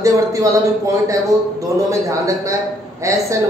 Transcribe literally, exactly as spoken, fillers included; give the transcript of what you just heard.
मध्यवर्ती वाला भी पॉइंट है वो दोनों में ध्यान रखना है। S N.